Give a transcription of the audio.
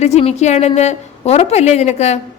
ജിമിക്കയാണെന്ന് ഉറപ്പല്ലേ നിനക്ക്?